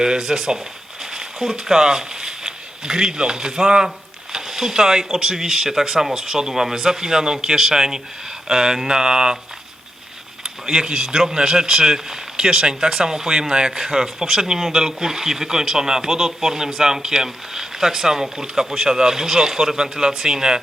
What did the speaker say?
Ze sobą. Kurtka Gridlock 2. Tutaj oczywiście tak samo z przodu mamy zapinaną kieszeń na jakieś drobne rzeczy. Kieszeń tak samo pojemna jak w poprzednim modelu kurtki, wykończona wodoodpornym zamkiem. Tak samo kurtka posiada duże otwory wentylacyjne.